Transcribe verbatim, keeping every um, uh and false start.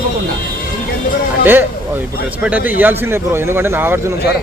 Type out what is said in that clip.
అంటే ఇప్పుడు రెస్పెక్ట్ అయితే ఇవ్వాల్సిందే బ్రో, ఎందుకంటే నాగార్జున సార్.